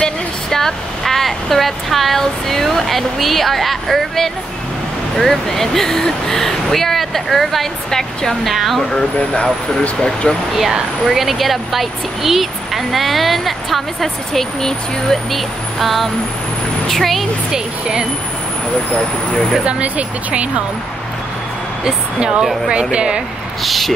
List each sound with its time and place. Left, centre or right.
0.0 s speech: centre
8.9 s speech: left
10.5 s speech: centre
17.5 s speech: centre
19.6 s speech: right
21.8 s speech: centre
23.6 s speech: centre